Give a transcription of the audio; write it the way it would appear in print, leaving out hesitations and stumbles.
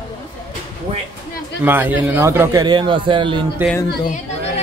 Imaginen, nosotros queriendo hacer el intento.